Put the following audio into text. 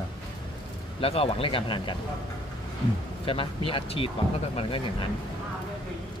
แล้วก็หวังเล่นการพนันกัน ใช่ไหมมีอัดฉีดหวังก็มันก็อย่างนั้น